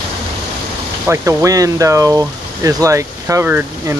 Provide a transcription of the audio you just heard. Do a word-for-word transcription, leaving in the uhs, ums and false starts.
Like the window is like covered in